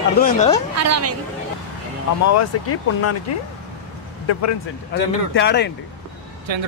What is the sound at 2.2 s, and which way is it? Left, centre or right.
Speech, left.